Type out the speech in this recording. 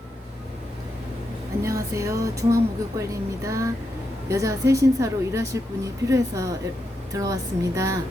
안녕하세요. 중앙목욕관리입니다. 여자 세신사로 일하실 분이 필요해서 들어왔습니다.